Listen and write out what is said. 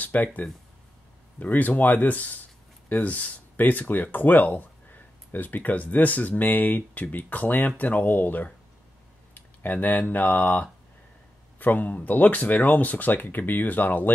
Inspected. The reason why this is basically a quill is because this is made to be clamped in a holder, and then from the looks of it, it almost looks like it could be used on a